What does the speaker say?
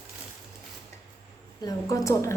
เราก็จด